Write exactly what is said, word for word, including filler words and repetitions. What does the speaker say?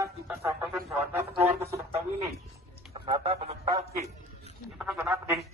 Kita sampaikan ke warga, apakah warga sudah tahu ini? Ternyata belum tahu, Ki. Itu kenapa di?